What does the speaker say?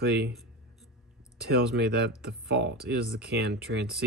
Tells me that the fault is the CAN transceiver.